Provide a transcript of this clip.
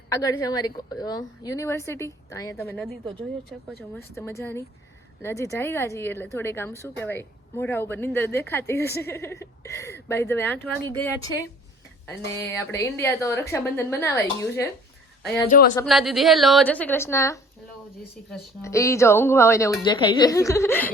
આગળ છે અમારી યુનિવર્સિટી. તો અહીંયા તમે નદી તો જોઈ જ શકો છો, મસ્ત મજાની. અને હજી જાગ્યા છીએ એટલે થોડીક આમ શું કહેવાય, મોઢા ઉપર નીંદર દેખાતી હશે. By the way, 8 વાગી ગયા છે અને આપણે ઇન્ડિયા તો રક્ષાબંધન બનાવાઈ ગયું છે. અહીંયા જો સપના દીદી, હેલો, જય શ્રી કૃષ્ણ. હેલો, જય શ્રી કૃષ્ણ. એ જો ઊંઘમાં હોય ને એવું જ દેખાય છે.